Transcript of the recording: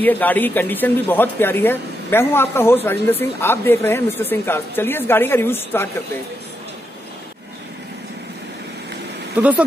है, गाड़ी की कंडीशन भी बहुत प्यारी है। मैं हूं आपका होस्ट राजेंद्र सिंह, आप देख रहे हैं मिस्टर सिंह कार्स। चलिए इस गाड़ी का रिव्यू स्टार्ट करते हैं। तो दोस्तों,